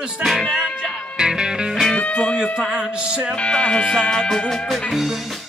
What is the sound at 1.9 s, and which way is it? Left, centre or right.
Speech, left.